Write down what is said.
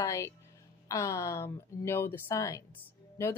Know the signs. Know